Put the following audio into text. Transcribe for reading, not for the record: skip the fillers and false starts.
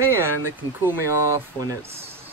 And it can cool me off when it's